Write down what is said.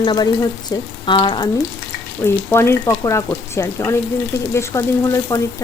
রান্নাবাড়ি হচ্ছে, আর আমি ওই পনির পকোড়া করছি আর কি। অনেক দিন থেকে, বেশ কদিন হলো ওই পনিরটা।